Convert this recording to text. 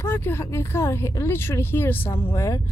Park your car literally here somewhere.